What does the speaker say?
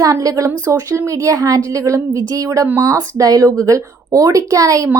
ചാനലുകളും social media ഹാൻഡിലുകളും വിജയിയുടെ mass ഡയലോഗുകൾ ഓടിക്കാനായി.